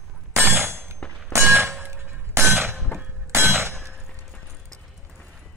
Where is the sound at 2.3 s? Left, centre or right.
Right.